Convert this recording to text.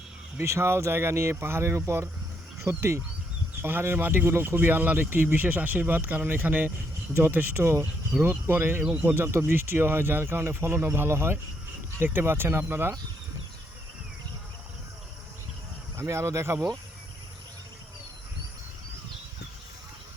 বিশাল জায়গা নিয়ে পাহাড়ের উপর। সত্যি পাহাড়ের মাটিগুলো খুবই আল্লাহর একটি বিশেষ আশীর্বাদ, কারণ এখানে যথেষ্ট রোদ পড়ে এবং পর্যাপ্ত বৃষ্টিও হয়, যার কারণে ফলনও ভালো হয়। দেখতে পাচ্ছেন আপনারা, আমি আরও দেখাবো।